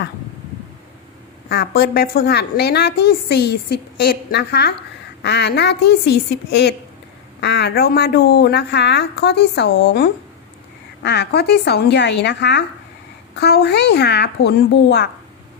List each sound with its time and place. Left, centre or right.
1.5 s a woman's voice: left